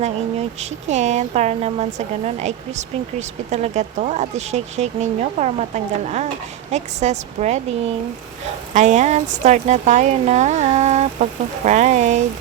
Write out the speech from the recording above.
Ng inyong chicken para naman sa ganun ay crispy crispy talaga to at i-shake-shake ninyo para matanggal ang excess breading. Ayan, start na tayo na pagpa-fried.